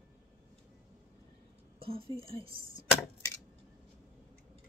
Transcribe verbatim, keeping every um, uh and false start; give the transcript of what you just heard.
Coffee ice.